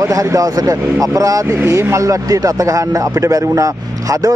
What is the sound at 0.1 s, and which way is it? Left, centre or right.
Speech, right.